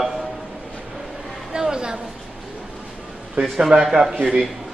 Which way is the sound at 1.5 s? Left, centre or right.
Right.